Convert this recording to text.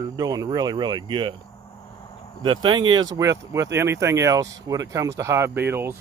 Doing really, really good. The thing is with anything else, when it comes to hive beetles,